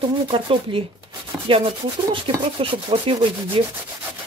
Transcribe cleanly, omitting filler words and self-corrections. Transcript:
Тому картоплі я натру трошки, просто щоб хватило її.